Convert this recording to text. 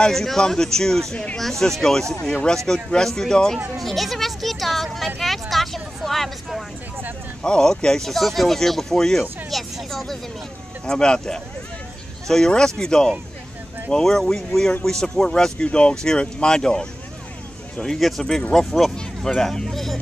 How did you come to choose Cisco? Is he a rescue dog? He is a rescue dog. My parents got him before I was born. Oh, okay. So Cisco was here before you. Yes, he's older than me. How about that? So your rescue dog. Well, we support rescue dogs here at MyDog. So he gets a big rough rough for that.